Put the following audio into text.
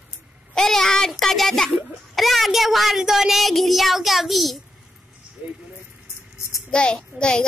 अरे हाथ का जाता, अरे आगे वाल दो ने गिर जाओगे अभी। गए गए।